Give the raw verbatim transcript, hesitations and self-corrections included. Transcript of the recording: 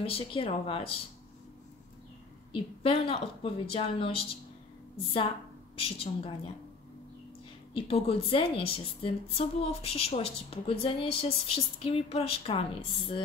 Się kierować i pełna odpowiedzialność za przyciąganie. I pogodzenie się z tym, co było w przeszłości, pogodzenie się z wszystkimi porażkami, z